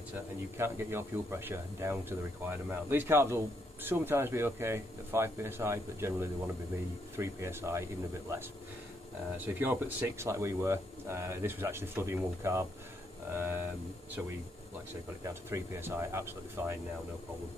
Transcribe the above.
And you can't get your fuel pressure down to the required amount. These carbs will sometimes be okay at 5 psi, but generally they want to be 3 psi, even a bit less. So if you're up at 6 like we were, this was actually flooding one carb, so we, like I said, got it down to 3 psi, absolutely fine now, no problem.